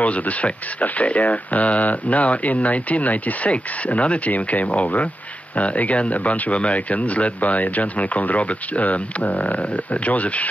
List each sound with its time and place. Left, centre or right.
0.0 s speech: left